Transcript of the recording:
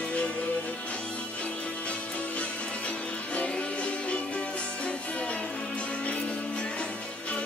Hey, Mr. Tambourine Man.